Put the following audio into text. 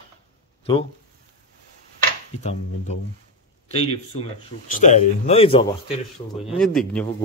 Tu. I tam do dołu. To ile w sumie śrub? 4. No i zobacz. 4 śruby, nie? Nie dygnie w ogóle.